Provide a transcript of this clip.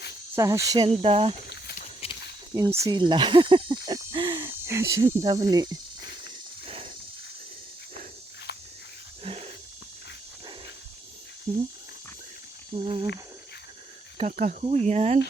Sa Hacienda Insila. Hacienda ni. Kakahuyan.